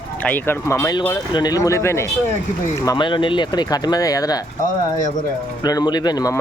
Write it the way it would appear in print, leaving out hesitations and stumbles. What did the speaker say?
అవి ఇక్కడ మా అమ్మాయిలు కూడా 2 ఇళ్ళు మునిగిపోయినాయి. ఎక్కిపోయి. మా అమ్మాయి 2 ఇళ్ళు ఎక్కడ ఈ కట్ట మీద ఎదర. అవునా, ఎదరే. 2 మునిగిపోయినాయి మా.